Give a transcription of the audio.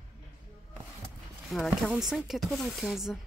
Voilà, 45,95.